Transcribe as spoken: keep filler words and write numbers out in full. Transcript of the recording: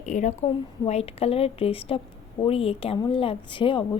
এরকম হোয়াইট কালারের ড্রেসটা পরিয়ে কেমন লাগছে অবশ্যই।